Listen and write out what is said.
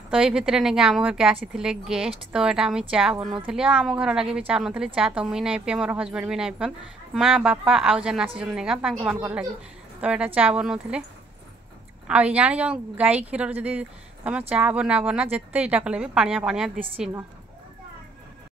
ତ ଏଇ ଭିତରେ ନେଇକି ଆମ ଘରକେ ଆସିଥିଲେ ଗେଷ୍ଟ, ତ ଏଟା ମୁଇଁ ଚା ବନଉଥିଲି, ଆଉ ଆମ ଘର ଲାଗି ବି ଚା ବନଉଥିଲି। ଚା ତ ମୁଇଁ ନାଇଁ ପିଏ, ମୋର ହଜବେଣ୍ଡ ବି ନାଇଁ ପିଅନ୍, ମା ବାପା ଆଉ ଯେନ୍ ଆସିଛନ୍ ନେଇକା ତାଙ୍କ ମାନଙ୍କର ଲାଗି। ତ ଏଟା ଚା ବନଉଥିଲି। ଆଉ ଏଇ ଜାଣିଛନ୍, ଗାଈ କ୍ଷୀରରେ ଯଦି ତମେ ଚା ବନାବ ନା, ଯେତେ ଇଟା କଲେ ବି ପାଣିଆ ପାଣିଆ ଦିଶି ନ।